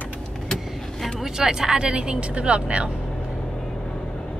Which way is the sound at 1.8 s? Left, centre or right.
Right.